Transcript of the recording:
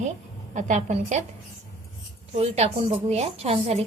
आता आपण याच्यात थोडी टाकून बघूया छान झाली.